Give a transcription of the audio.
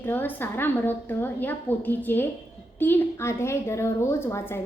सारामृत या पोथीचे 3 अध्याय दररोज वाचावे.